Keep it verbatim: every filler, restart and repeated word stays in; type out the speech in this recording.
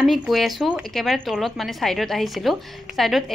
আমি গৈ আছোঁ একেবাৰে তলত, মানে ছাইডত আহিছিলোঁ, ছাইডত।